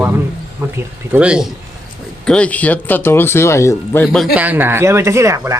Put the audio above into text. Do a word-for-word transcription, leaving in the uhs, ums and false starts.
ว่ามันมันผิดผิด ก็เลย ก็เลยเขียนแตตัวหนังสือไว้ไว้เบื้องตั้งหน้า เขียนไว้จะที่แรกหมดละ